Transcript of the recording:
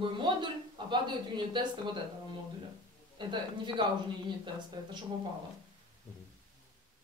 Модуль, а падают юнит-тесты вот этого модуля. Это нифига уже не юнит-тесты, это что попало. Мгм.